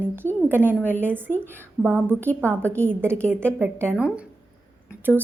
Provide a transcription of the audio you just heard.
ఇంకా నేను వెళ్ళేసి బాబుకి పాపకి ఇద్దరికి అయితే పెట్టాను.